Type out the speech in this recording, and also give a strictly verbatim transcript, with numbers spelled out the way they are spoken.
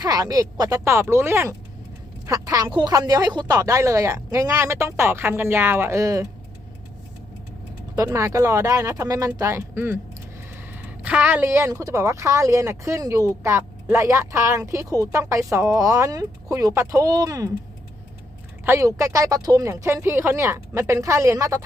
ถามอีกกว่าจะตอบรู้เรื่อง ถามครูคำเดียวให้ครูตอบได้เลยอ่ะ ง่ายๆ ไม่ต้องต่อคำกันยาวอ่ะเออ รถมาก็รอได้นะถ้าไม่มั่นใจ อืม ค่าเรียนครูจะบอกว่าค่าเรียนน่ะขึ้นอยู่กับระยะทางที่ครูต้องไปสอนครูอยู่ปทุม ถ้าอยู่ใกล้ๆปทุมอย่างเช่นพี่เขาเนี่ย มันเป็นค่าเรียนมาตร